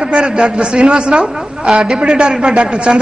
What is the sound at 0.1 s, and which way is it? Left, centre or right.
A man's voice, right.